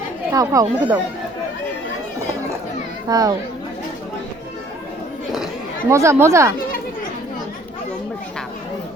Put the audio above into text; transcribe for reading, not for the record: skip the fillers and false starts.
খাও খাও, মুখে দাও, খাও। মজা মজা।